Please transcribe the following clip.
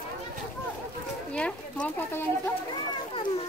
Ya, mau foto yang itu?